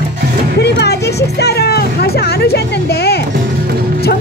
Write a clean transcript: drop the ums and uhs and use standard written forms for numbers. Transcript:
그리고 아직 식사로 가셔 안 오셨는데.